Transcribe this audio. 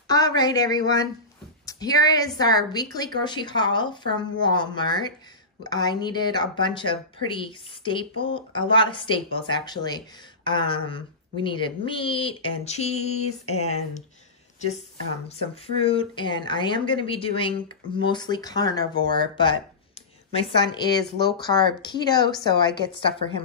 All right, everyone. Here is our weekly grocery haul from Walmart. I needed a bunch of a lot of staples actually. We needed meat and cheese and just some fruit. And I am going to be doing mostly carnivore, but my son is low carb keto, so I get stuff for him.